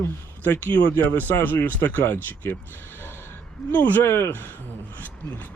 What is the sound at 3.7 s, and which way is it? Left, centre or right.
Speech, left.